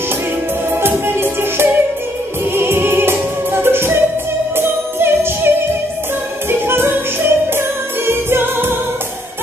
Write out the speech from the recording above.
Только листья шевелит, на душе тепло и чисто, день хороший проведем.